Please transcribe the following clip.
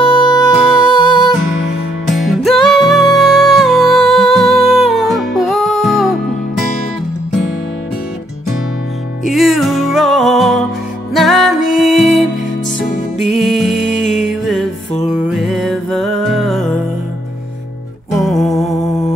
No. You're all I need to be with forever more.